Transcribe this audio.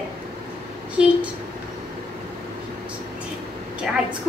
Ai, desculpa.